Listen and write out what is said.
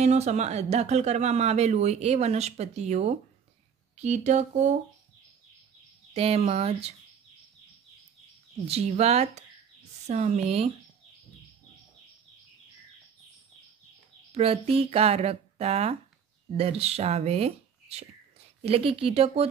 એનો દાખલ કરવામાં આવેલું હોય એ વનસ્પતિઓ કીટકો તેમજ જીવાત સામે પ્રતિકારકતા દર્શાવે છે. એટલે કે કીટકો.